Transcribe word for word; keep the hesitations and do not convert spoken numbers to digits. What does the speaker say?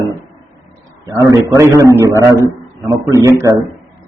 யாருடைய குறைகளும் இங்கே வராது, நமக்குள் இயக்காது.